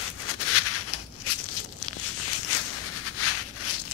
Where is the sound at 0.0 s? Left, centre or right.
Left.